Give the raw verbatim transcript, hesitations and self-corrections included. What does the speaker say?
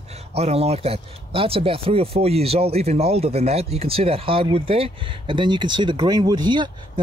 I don't like that. That's about three or four years old, even older than that. You can see that hardwood there, and then you can see the green wood here. Now,